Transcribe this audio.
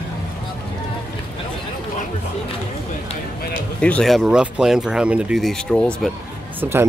I usually have a rough plan for how I'm going to do these strolls, but sometimes